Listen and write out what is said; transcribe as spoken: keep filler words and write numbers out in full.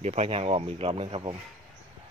เดี๋ยวพายางอ้อมอีกรอบนึงครับผม